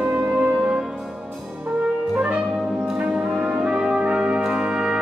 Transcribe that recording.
(no speech)